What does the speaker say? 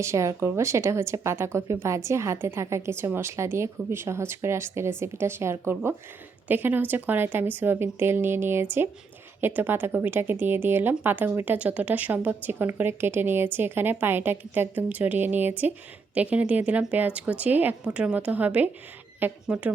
Share করব, সেটা হচ্ছে পাতাকপি ভাজি। হাতে থাকা কিছু মশলা দিয়ে খুবই সহজ করে আজকে রেসিপিটা শেয়ার করব। তো এখানে হচ্ছে কড়াইতে আমি সয়াবিন তেল নিয়ে নিয়েছি। এই তো পাতাকপিটাকে দিয়ে দিয়ে এলাম। পাতাকপিটা যতটা সম্ভব চিকন করে কেটে নিয়েছি। এখানে পানিটা কিন্তু একদম ঝরিয়ে নিয়েছি। তো এখানে দিয়ে দিলাম পেঁয়াজ কুচি, এক মুঠোর মতো হবে, এক মুঠোর।